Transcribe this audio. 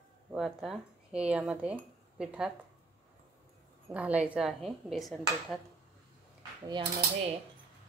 व आता हे यामध्ये पिठात घालायचं आहे, बेसन पिठात. यामध्ये.